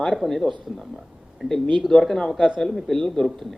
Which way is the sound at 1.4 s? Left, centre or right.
Centre.